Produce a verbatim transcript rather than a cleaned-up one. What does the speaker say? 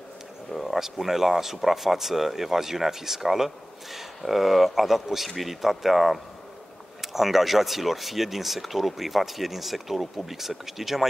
Aș spune, la suprafață evaziunea fiscală, a dat posibilitatea angajaților, fie din sectorul privat, fie din sectorul public, să câștige mai